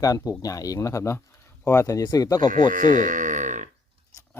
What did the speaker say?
การปลูกหญ้าเองนะครับเนาะเพราะว่าถ้าจะซื้อตะกะโพดซื้อ